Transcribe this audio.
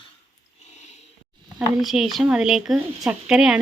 അതിനുശേഷം അതിലേക്ക് ചക്കരയാണ്.